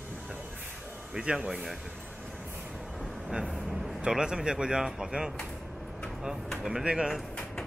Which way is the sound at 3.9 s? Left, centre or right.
Centre.